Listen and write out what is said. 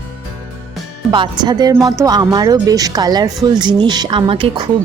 বাচ্চাদের মতো আমারও বেশ কালারফুল জিনিস আমাকে খুব